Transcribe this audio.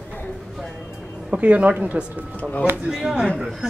Okay, you're not interested. What is the difference?